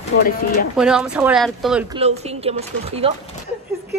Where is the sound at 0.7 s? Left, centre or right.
Centre.